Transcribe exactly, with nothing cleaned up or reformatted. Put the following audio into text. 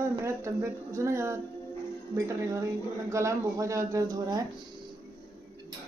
मेरा तबीयत उतना ज़्यादा बेटर नहीं लग रहा है क्योंकि मतलब गला में बहुत ज़्यादा दर्द हो रहा है।